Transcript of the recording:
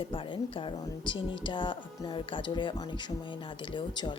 পারেন, কারণ চিনিটা আপনার গাজরে অনেক সময় না দিলেও চলে।